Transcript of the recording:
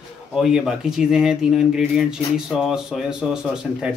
और ये बाकी चीज़ें हैं, तीनों ingredient, chilli sauce, soya sauce और सिंथेटिक।